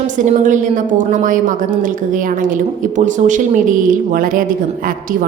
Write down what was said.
സിനിമകളിൽ നിന്ന് പൂർണ്ണമായും അകന്നു നിൽക്കുകയാണെങ്കിലും ഇപ്പോൾ സോഷ്യൽ മീഡിയയിൽ വളരെയധികം ആക്റ്റീവാണ്.